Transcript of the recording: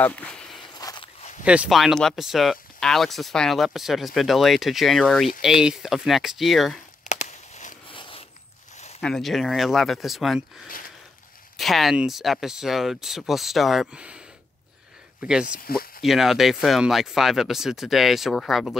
His final episode, Alex's final episode, has been delayed to January 8th of next year. And then January 11th is when Ken's episodes will start. Because, you know, they film like 5 episodes a day, so we're probably